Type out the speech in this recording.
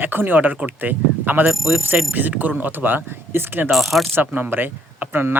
এখনই অর্ডার করতে আমাদের ওয়েবসাইট ভিজিট করুন অথবা স্ক্রিনে দেওয়া হোয়াটসঅ্যাপ নম্বরে আপনার নাম।